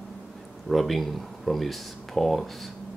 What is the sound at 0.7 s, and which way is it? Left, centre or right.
Speech, centre.